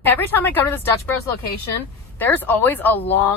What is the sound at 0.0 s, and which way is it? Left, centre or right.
Speech, centre.